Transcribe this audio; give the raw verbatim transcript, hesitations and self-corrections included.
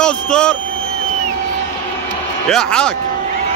يستر يا حاكم.